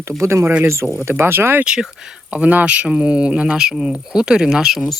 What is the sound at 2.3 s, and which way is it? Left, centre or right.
Speech, right.